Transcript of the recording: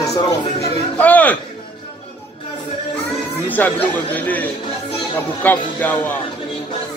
Misa biloko ebele na Bukavu Dawa.